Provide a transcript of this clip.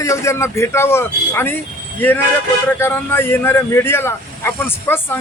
योद्ध्यांना भेटावं आणि येणाऱ्या पत्रकारांना, येणाऱ्या मीडियाला आपण स्पष्ट सांग.